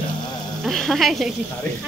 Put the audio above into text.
Ay.